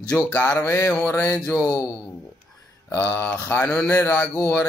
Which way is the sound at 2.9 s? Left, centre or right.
Left.